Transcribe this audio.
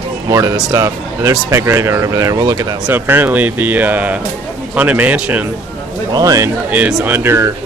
More to the stuff. And there's the pet graveyard over there. We'll look at that later. So apparently the Haunted Mansion line is under